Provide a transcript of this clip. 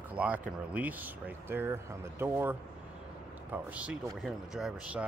Lock and release right there on the door. Power seat over here on the driver's side.